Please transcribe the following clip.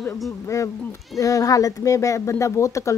हालत में बंदा बहुत।